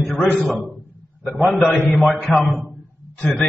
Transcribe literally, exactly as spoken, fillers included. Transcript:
Jerusalem, that one day he might come to